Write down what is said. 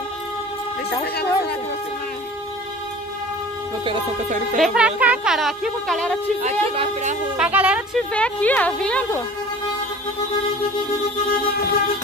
Deixa eu pegar meu celular que eu vou filmar. Meu coração tá saindo pela Vem pra cá, cara. Aqui pra galera te ver. Aqui vai pra rua. Pra galera te ver aqui, ó, vindo.